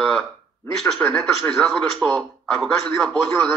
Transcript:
Ništa što je netačno iz razloga što ako kažete da ima pozitivno,